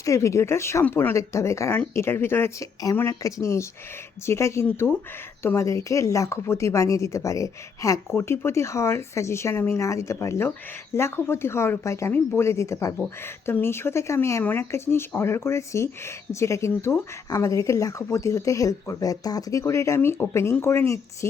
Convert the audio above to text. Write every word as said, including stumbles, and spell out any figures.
আজকের ভিডিওটা সম্পূর্ণ দেখতে হবে, কারণ এটার ভিতরে আছে এমন একটা জিনিস যেটা কিন্তু তোমাদেরকে লাখপতি বানিয়ে দিতে পারে। হ্যাঁ, কোটিপতি হওয়ার সাজেশান আমি না দিতে পারলেও লাখপতি হওয়ার উপায়টা আমি বলে দিতে পারবো। তো মিশো থেকে আমি এমন একটা জিনিস অর্ডার করেছি যেটা কিন্তু আমাদেরকে লাখপতি হতে হেল্প করবে। আর তাড়াতাড়ি করে এটা আমি ওপেনিং করে নিচ্ছি।